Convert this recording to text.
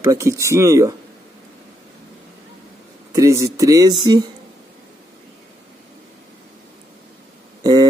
Plaquetinha aí, ó. 1313.